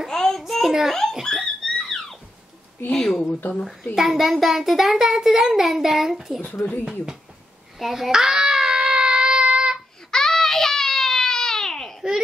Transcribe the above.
好きな。いいよ、歌わなくていいよ。ダンダンダンってダンダンってダンダンダンって。それでいいよ。あー。